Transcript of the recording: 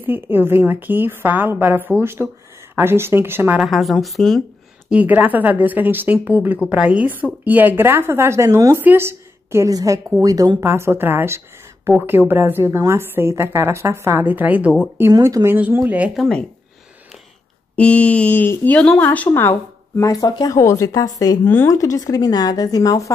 Eu venho aqui, falo, barafusto, a gente tem que chamar a razão sim, e graças a Deus que a gente tem público para isso, e é graças às denúncias que eles recuam e dão um passo atrás, porque o Brasil não aceita cara safado e traidor, e muito menos mulher também. E eu não acho mal, mas só que a Rose tá a ser muito discriminada e mal.